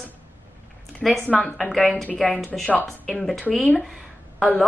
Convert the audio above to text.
This month I'm going to be going to the shops in between a lot.